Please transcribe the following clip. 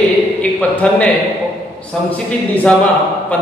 એક પથ્થરને સમક્ષિતિજ દિશામાં.